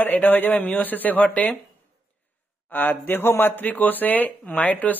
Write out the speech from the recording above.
এটা হয়ে যাবে মিয়োসিসে ঘটে। আর দেহ মাতৃকোষে মাইটোসিস।